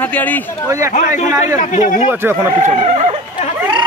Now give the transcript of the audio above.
বহু আছে এখনো পিছনে।